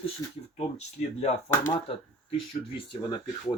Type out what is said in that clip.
В тому числі для формату 1200 вона підходить.